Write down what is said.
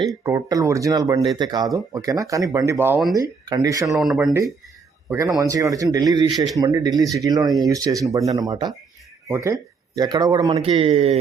Total original బండి అయితే కాదు, ఓకేనా. కానీ బండి బాగుంది, కండిషన్లో ఉన్న బండి, ఓకేనా. మంచిగా నడిచింది. ఢిల్లీ రిజిస్ట్రేషన్ బండి, ఢిల్లీ సిటీలో యూజ్ చేసిన బండి అన్నమాట. ఓకే, ఎక్కడ కూడా మనకి.